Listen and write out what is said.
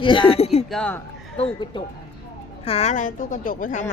เวลากินก็ตู้กระจก หาอะไรตู้กระจกไปทำ